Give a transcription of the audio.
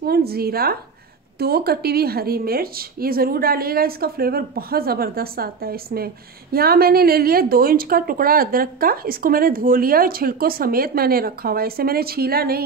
ज़ीरा, 2 कटी हुई हरी मिर्च, ये ज़रूर डालिएगा, इसका फ्लेवर बहुत ज़बरदस्त आता है इसमें। यहाँ मैंने ले लिया 2 इंच का टुकड़ा अदरक का, इसको मैंने धो लिया और छिलकों समेत मैंने रखा हुआ है, इसे मैंने छीला नहीं।